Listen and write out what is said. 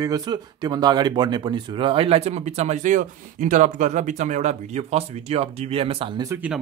छु, त्योभन्दा अगाडि बढ्ने पनि छु। र अहिले चाहिँ म बिचमा चाहिँ यो इन्टरप्ट गरेर बिचमा एउटा video, first video of DBMS हाल्नेछु। किन?